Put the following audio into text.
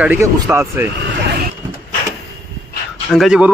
गाड़ी के उस्ताद से। अंकल जी बहुत।